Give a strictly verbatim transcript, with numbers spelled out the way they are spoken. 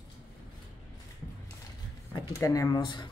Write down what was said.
Aquí tenemos.